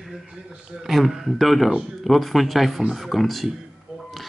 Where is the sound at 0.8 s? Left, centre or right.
Centre.